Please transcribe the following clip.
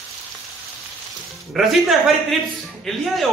Racita de Fari Trips, el día de